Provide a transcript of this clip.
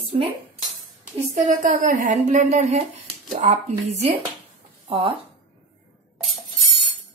इसमें इस तरह का अगर हैंड ब्लेंडर है तो आप लीजिए और।